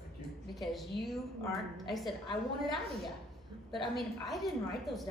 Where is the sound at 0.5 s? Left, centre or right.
Centre.